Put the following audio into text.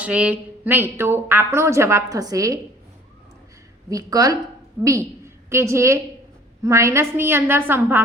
નહીં. તો આપણો જવાબ થશે વિકલ્પ બી, કે જે માઇનસની અંદર સંભાવના.